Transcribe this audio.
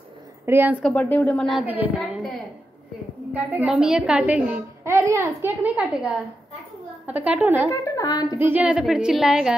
रियांश का बर्थडे उडे मना दिए हैं। मम्मी ये काटेगी। ए रियांश केक नहीं काटेगा? हाँ तो काटो ना, दीजिए ना तो फिर चिल्लाएगा।